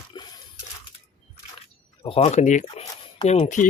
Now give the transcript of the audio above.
เอาของขึ้นอีก ยังที่